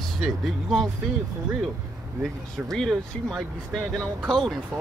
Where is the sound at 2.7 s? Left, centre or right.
Centre.